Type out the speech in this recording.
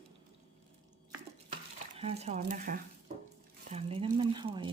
5 ช้อนนะคะ ตามด้วยน้ำมันหอย